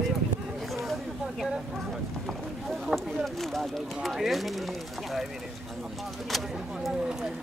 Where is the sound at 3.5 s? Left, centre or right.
Centre.